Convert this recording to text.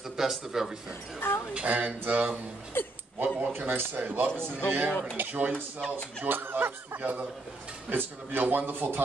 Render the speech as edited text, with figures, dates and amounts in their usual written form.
The best of everything. And what more can I say? Love is in the air, and enjoy yourselves, enjoy your lives together. It's going to be a wonderful time.